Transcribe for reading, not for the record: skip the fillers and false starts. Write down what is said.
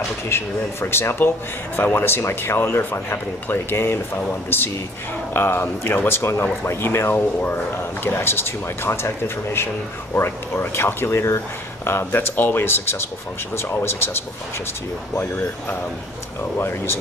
Application you're in. For example, if I want to see my calendar, if I'm happening to play a game, if I wanted to see what's going on with my email, or get access to my contact information, or a calculator, that's always accessible function. Those are always accessible functions to you while you're using.